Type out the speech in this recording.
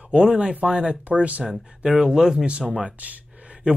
Only when I find that person that will love me so much. Eu